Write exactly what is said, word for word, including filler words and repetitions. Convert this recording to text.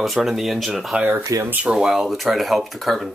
I was running the engine at high R P Ms for a while to try to help the carbon